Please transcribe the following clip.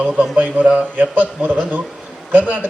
1973ರಂದು Karnataka.